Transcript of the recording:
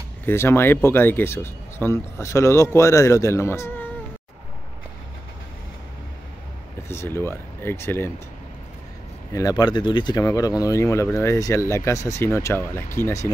Que se llama Época de Quesos. Son a solo 2 cuadras del hotel nomás. Este es el lugar, excelente. En la parte turística me acuerdo cuando vinimos la primera vez decía la casa sin ochava, la esquina sin